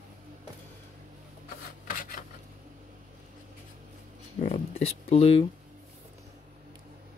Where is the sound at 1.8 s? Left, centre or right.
Left.